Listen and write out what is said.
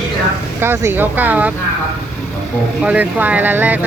9499 ครับ qualify run แรก